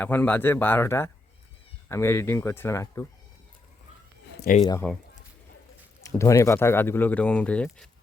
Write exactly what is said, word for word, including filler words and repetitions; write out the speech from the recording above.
এখন বাজে বারোটা, আমি এডিটিং করছিলাম একটু। এই দেখো ধনে পাতা গাছগুলো কীরকম উঠেছে।